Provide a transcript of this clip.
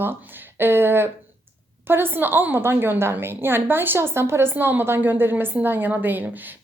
Parasını almadan göndermeyin. Yani ben şahsen parasını almadan gönderilmesinden yana değilim.